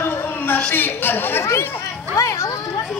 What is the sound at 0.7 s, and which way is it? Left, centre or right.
Speech, left.